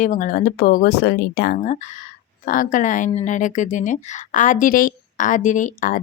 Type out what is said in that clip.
இவங்களை வந்து போக சொல்லிட்டாங்க. பார்க்கலாம் என்ன நடக்குதுன்னு. ஆதிரை ஆதிரை.